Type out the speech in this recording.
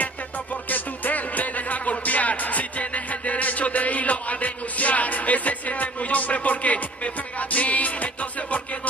Entiendo por qué tú te dejas golpear. Si tienes el derecho de irlo a denunciar. Ese siente muy hombre porque me pega a ti. Entonces, ¿por qué no?